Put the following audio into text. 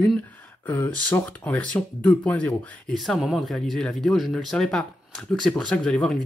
1 sorte en version 2.0. Et ça, au moment de réaliser la vidéo, je ne le savais pas. Donc c'est pour ça que vous allez voir une